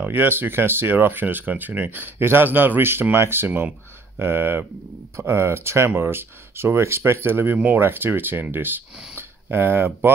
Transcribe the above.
Yes, you can see eruption is continuing. It has not reached the maximum tremors, so we expect a little bit more activity in this. But